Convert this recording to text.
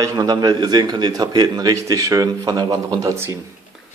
Und dann werdet ihr sehen, könnt ihr die Tapeten richtig schön von der Wand runterziehen.